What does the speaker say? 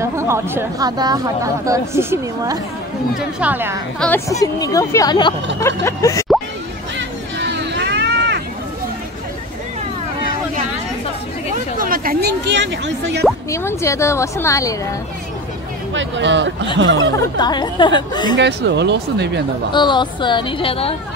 很好吃。好的，好的，好的，谢谢你们。你真漂亮。啊，谢谢你更漂亮。你们觉得我是哪里人？外国人。当然。应该是俄罗斯那边的吧。俄罗斯，你觉得？